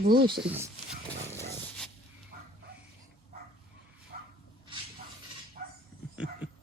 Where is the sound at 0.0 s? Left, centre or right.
Right.